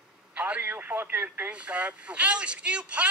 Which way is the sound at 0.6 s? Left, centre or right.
Right.